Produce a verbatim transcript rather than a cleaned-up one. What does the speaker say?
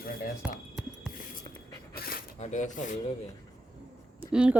రెండు వేస్తా, అటు వేస్తా వీడియోది. ఇంకో.